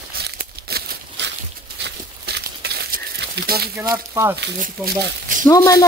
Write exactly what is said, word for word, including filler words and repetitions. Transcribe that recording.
Because you cannot pass, you need to come back. No, my love.